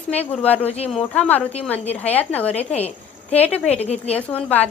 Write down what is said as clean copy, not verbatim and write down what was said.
मे गुरुवार रोजी मोठा मारुती मंदिर हयातनगर येथे थेट भेट घेतली असून बाद.